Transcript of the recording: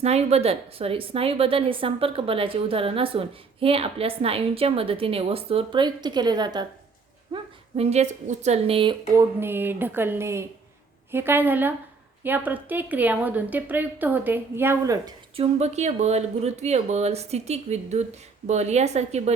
स्नायूबदल हे संपर्क बलाचे उदाहरण असून हे आपल्या स्नायूंच्या मदतीने वस्तूवर प्रयुक्त केले जातात. म्हणजेच उचलणे, ओढणे, ढकलणे हे काय झालं? या प्रत्येक क्रियामधून ते प्रयुक्त होते. या उलट चुंबकीय बल, गुरुत्वीय बल, स्थितिक विद्युत बल यासारखी बल.